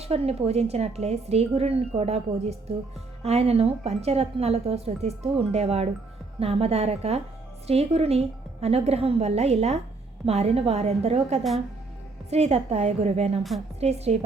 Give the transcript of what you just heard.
ఈశ్వరుని పూజించినట్లే శ్రీగురుని కూడా పూజిస్తూ ఆయనను పంచరత్నాలతో స్తుతిస్తూ ఉండేవాడు. నామధారక, శ్రీగురుని అనుగ్రహం వల్ల ఇలా మారిన వారెందరో కదా. శ్రీ దత్తాయ గురువే నమః. శ్రీ శ్రీ.